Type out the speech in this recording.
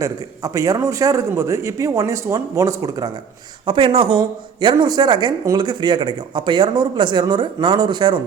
இருக்குது. அப்போ 200 ஷேர் இருக்கும்போது இப்பயும் 1:1 போனஸ் கொடுக்குறாங்க. அப்போ என்ன ஆகும்? 200 ஷேர் அகைன் உங்களுக்கு ஃப்ரீயாக கிடைக்கும். அப்போ 200 ப்ளஸ் 200 400 ஷேர் வந்து.